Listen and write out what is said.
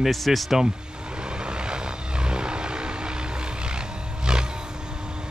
This system.